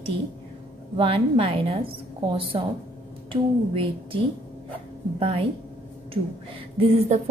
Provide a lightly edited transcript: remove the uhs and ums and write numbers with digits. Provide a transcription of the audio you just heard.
1 minus cos of 2at by 2. This is the